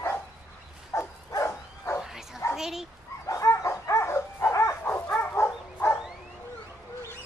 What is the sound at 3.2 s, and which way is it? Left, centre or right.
Bow-wow, left.